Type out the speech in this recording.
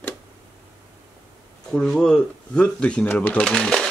これはふってひねれば多分。